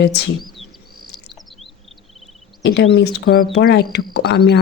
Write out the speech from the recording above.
করেছি। এটা মিক্স করার পর একটু আমি।